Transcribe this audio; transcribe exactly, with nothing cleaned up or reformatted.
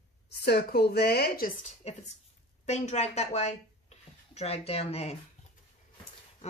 circle there. Just if it's been dragged that way, drag down there.